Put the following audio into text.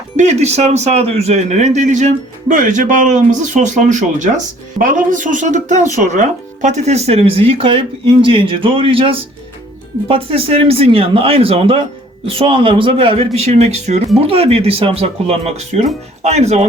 Bir diş sarımsağı da üzerine rendeleyeceğim. Böylece balığımızı soslamış olacağız. Balığımızı sosladıktan sonra patateslerimizi yıkayıp ince ince doğrayacağız. Patateslerimizin yanına aynı zamanda soğanlarımızla beraber pişirmek istiyorum. Burada da bir diş sarımsak kullanmak istiyorum. Aynı zamanda